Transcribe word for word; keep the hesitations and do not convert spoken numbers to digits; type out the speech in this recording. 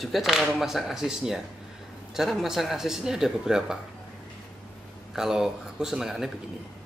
Juga cara memasang asisnya. Cara memasang asis ini ada beberapa. Kalau aku senengannya begini.